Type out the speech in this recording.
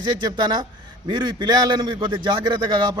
చెప్తానా, మీరు ఈ పిల్లలను మీరు కొద్దిగా జాగ్రత్తగా కాపాడు.